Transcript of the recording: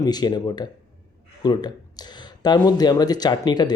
মিশিয়ে নেবো এটা পুরোটা। তার মধ্যে আমরা যে চাটনিটা।